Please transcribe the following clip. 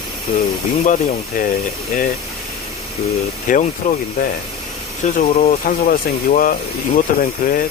그 윙바디 형태의 그 대형 트럭인데, 실질적으로 탄소 발생기와 인버터 뱅크의